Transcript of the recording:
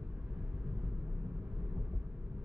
(no speech)